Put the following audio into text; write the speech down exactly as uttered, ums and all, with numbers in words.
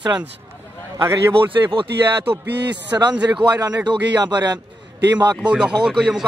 Run. अगर ये ball safe होती है तो बीस run require run rate होगी यहाँ पर टीम हक बाहू लाहौर को ये।